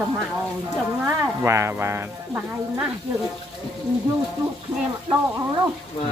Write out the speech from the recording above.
មកអញ្ចឹងហើយ បាទបាទ បាយណាស់យើងយូរជួបគ្នាម្ដងនោះ។